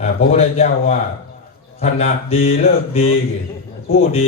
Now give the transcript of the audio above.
พระพุทธเจ้าว่า ขณะดีฤกษ์ดี ผู้ดี